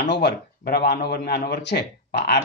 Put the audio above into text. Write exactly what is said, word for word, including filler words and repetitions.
આનો વર્ગ બરાબર આનો વર્ગ ને આનો વર્ગ છે, પણ આર.